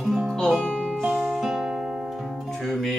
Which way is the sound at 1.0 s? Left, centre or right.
Centre.